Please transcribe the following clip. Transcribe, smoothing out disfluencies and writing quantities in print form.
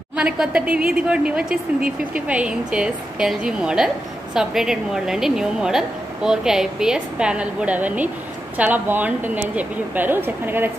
మన కొత్త టీవీ ఇది కూడా వచ్చేసింది. 55 inches LG model, so updated model అండి, new model, 4K IPS panel board అవన్నీ చాలా బాగుంటుంది అని చెప్పి చెప్పారు. చెప్పాను కదా.